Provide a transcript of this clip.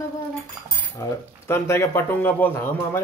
तन तैका पटुंगा बोलता हम हमारे।